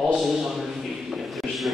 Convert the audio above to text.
Pulse is on her feet if there's.